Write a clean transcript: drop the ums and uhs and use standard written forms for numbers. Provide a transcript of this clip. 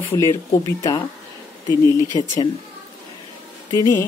ফুলের কবিতা তিনি লিখেছেন। তিনি